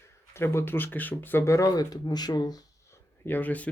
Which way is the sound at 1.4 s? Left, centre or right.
Left.